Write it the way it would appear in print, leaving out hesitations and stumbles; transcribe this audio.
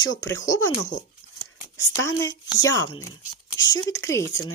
Що прихованого стане явним? Що відкриється?